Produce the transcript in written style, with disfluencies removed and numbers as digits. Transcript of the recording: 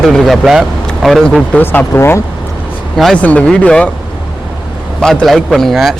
இருக்காப்புல, அவரையும் கூப்பிட்டு சாப்பிட்ருவோம். காய்ஸ், இந்த வீடியோ பார்த்து லைக் பண்ணுங்கள்.